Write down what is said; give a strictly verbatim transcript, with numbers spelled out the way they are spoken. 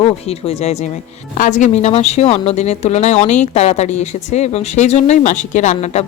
ভিড় হয়ে যায় জিমে। আজকে মিনা মাসিও অন্য দিনের তুলনায় অনেক তাড়াতাড়ি এসেছে এবং সেই জন্যই মাসিকে রান্নাটা।